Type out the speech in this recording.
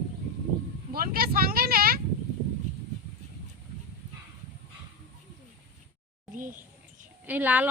বোনকে সঙ্গে নে। এই লাল।